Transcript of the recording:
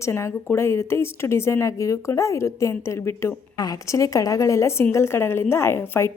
ಚೆನ್ನಾಗೂ ಕೂಡ ಇರುತ್ತೆ, ಇಷ್ಟು ಡಿಸೈನ್ ಆಗಿರೋ ಕೂಡ ಇರುತ್ತೆ ಅಂತ ಹೇಳ್ಬಿಟ್ಟು. Actually ಕಡಗಳೆಲ್ಲ single ಕಡಗಳಿಂದ 5.